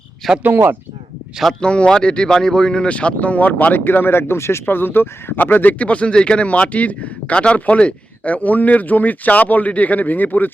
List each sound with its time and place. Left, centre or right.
0.4 s speech: right
1.6 s speech: centre; by 4.6 s left
4.6 s speech: left
5.8 s speech: left